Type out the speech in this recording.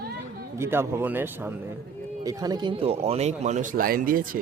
গীতা ভবনের সামনে। এখানে কিন্তু অনেক মানুষ লাইন দিয়েছে।